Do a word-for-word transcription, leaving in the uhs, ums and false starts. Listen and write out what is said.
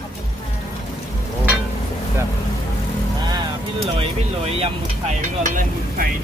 โอ้ แซ่บ อ่าพี่หลุยพี่หลุยยำหมึกไข่พี่ก่อนเลยหมึกไข่